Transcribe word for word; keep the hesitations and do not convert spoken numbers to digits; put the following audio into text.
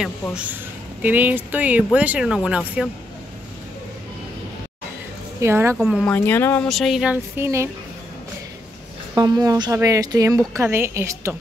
Pues tiene esto y puede ser una buena opción. Y ahora, como mañana vamos a ir al cine, vamos a ver, estoy en busca de esto.